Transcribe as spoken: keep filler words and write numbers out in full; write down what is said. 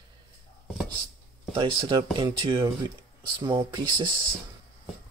Slice it up into small pieces.